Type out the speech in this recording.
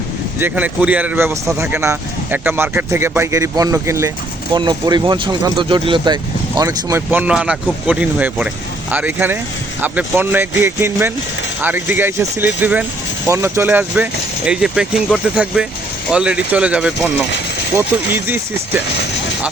যেখানে কুরিয়ারের ব্যবস্থা থাকে না, একটা মার্কেট থেকে পাইকারি পণ্য কিনলে পণ্য পরিবহন সংক্রান্ত জটিলতায় অনেক সময় পণ্য আনা খুব কঠিন হয়ে পড়ে। আর এখানে আপনি পণ্য একদিকে কিনবেন, আরেকদিকে এসে স্লিপ দিবেন, পণ্য চলে আসবে। এই যে প্যাকিং করতে থাকবে, অলরেডি চলে যাবে পণ্য। কত ইজি সিস্টেম।